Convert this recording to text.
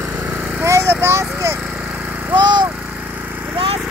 Hey, the basket. Whoa! The basket.